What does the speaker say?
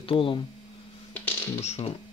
Толом, тому що.